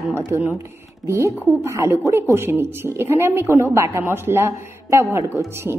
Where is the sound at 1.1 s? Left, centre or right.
Right.